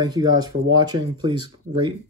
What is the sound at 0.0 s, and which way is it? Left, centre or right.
Speech, centre.